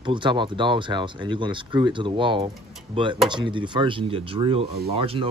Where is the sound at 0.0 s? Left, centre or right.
Centre.